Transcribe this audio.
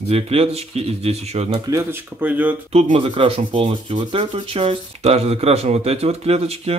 Две клеточки, и здесь еще одна клеточка пойдет. Тут мы закрашим полностью вот эту часть. Также закрашим вот эти вот клеточки.